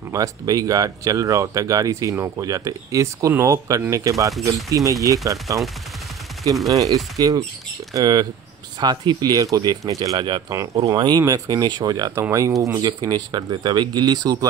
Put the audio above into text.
मस्त भाई गाड़ी चल रहा होता है, गाड़ी से ही नॉक हो जाते हैं। इसको नॉक करने के बाद गलती मैं ये करता हूँ कि मैं इसके साथी प्लेयर को देखने चला जाता हूँ और वहीं मैं फिनिश हो जाता हूँ, वहीं वो मुझे फिनिश कर देता है। भाई गिली सूट।